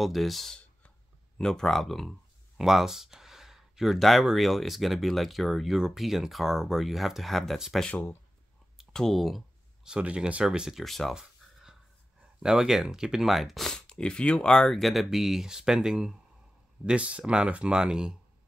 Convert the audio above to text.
This no problem. Whilst your Daiwa reel is going to be like your European car where you have to have that special tool so that you can service it yourself. Now again, keep in mind, if you are going to be spending this amount of money